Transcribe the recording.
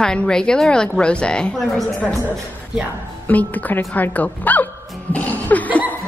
Kind regular or like rosé? Whatever's expensive. Yeah. Make the credit card go.